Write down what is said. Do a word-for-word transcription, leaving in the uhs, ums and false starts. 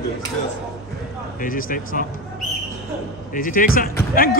Hazy steps up. Hazy takes it and